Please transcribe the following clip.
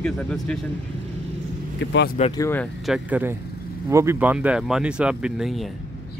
के service station के पास बैठे हुए हैं, चेक करें, वो भी बंद है, मानी साहब भी नहीं है।